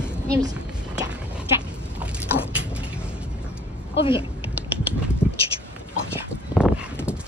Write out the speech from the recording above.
Let me see. Jack, Jack, go. Over here. Oh, yeah.